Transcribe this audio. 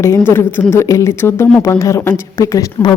ఏం జరుగుతుందో వెళ్ళి చూద్దాము బంగారం అని చెప్పి కృష్ణబాబు.